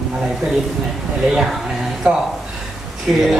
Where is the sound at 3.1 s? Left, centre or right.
Centre.